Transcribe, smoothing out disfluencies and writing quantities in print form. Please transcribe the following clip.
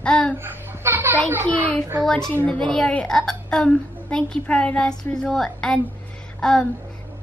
Thank you for watching the video. Thank you, Paradise Resort, and.